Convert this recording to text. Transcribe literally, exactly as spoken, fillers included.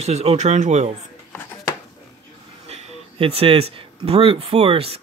This is Ultron twelve. It says, brute force.